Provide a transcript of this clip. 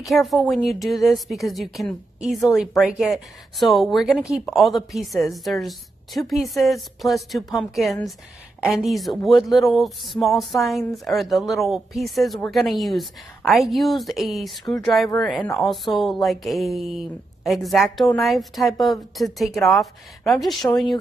Be careful when you do this because you can easily break it. So we're going to keep all the pieces. There's two pieces plus two pumpkins and these wood little small signs or the little pieces we're going to use. I used a screwdriver and also like a X-Acto knife type of to take it off, but I'm just showing you.